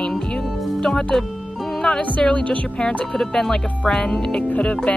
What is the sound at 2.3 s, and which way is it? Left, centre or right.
Speech, left.